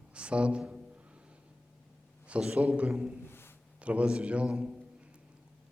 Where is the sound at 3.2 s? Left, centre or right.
Left.